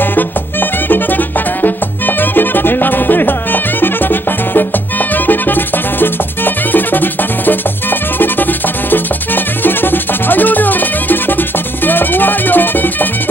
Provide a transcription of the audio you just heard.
En la botija. ¡A Junior! ¡El Guayo!